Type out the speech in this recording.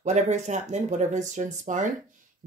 Whatever is happening, whatever is transpiring,